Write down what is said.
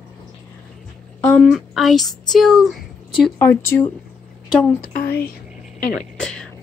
I still do or do don't I? Anyway.